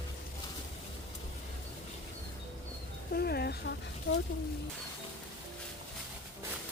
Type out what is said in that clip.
ตรงไหนคะโอ้ตรงนี้